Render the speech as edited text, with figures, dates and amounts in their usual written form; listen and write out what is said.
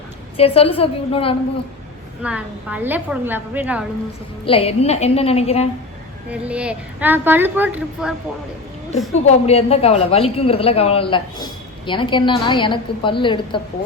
சரி சொல்லு சோபி, உன்னோட அனுபவம். நான் பல்லே போடுங்களா, அப்படி நான் அழுமும் சொல்லுவேன். இல்லை, என்ன என்ன நினைக்கிறேன்? தெரியலையே. நான் பல்லு போட ட்ரிப் வேறு போக முடியும். ட்ரிப்பு போக முடியாதுன்னு தான் கவலை, வலிக்குங்கிறதுல கவலை இல்லை. எனக்கு என்னன்னா, எனக்கு பல்லு எடுத்தப்போ.